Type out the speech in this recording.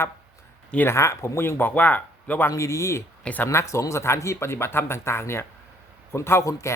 นี่แหละฮะผมก็ยังบอกว่าระวังดีๆไอ้สำนักสงฆ์สถานที่ปฏิบัติธรรมต่างๆเนี่ย คนเฒ่าคนแก่